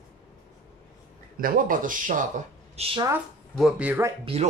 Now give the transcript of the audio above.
Then what about the shaft? Shaft will be right below.